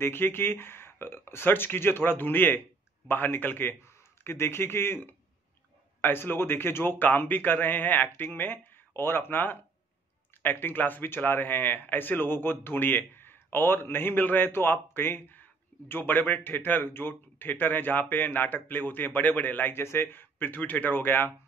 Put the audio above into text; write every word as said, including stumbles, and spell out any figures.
देखिए कि सर्च कीजिए, थोड़ा ढूंढिए बाहर निकल के कि देखिए कि ऐसे लोगों को देखिए जो काम भी कर रहे हैं एक्टिंग में और अपना एक्टिंग क्लास भी चला रहे हैं। ऐसे लोगों को ढूंढिए और नहीं मिल रहे तो आप कहीं जो बड़े बड़े थिएटर जो थिएटर हैं जहाँ पे नाटक प्ले होते हैं बड़े बड़े, लाइक जैसे पृथ्वी थिएटर हो गया।